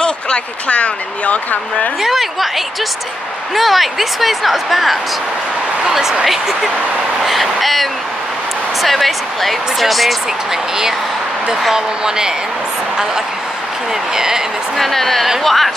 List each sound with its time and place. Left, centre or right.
0.7 s speech: left
2.0 s speech: centre
3.5 s a woman's voice: centre
11.7 s speech: centre
14.1 s speech: centre
14.8 s a woman's voice: centre